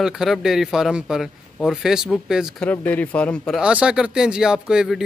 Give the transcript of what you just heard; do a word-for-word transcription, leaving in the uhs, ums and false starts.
खरब dairy farm पर और फेसबुक पेज खरब डेयरी फार्म पर। आशा करते हैं जी आपको ये वीडियो।